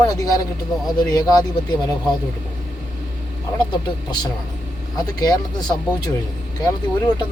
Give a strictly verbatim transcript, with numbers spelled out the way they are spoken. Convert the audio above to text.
അധികാരം കിട്ടുന്നോ അതൊരു ഏകാധിപത്യ മനോഭാവത്തിലോട്ട് പോകും. അവിടെ തൊട്ട് പ്രശ്നമാണ്. അത് കേരളത്തിൽ സംഭവിച്ചു കഴിഞ്ഞു. കേരളത്തിൽ ഒരു വട്ടം.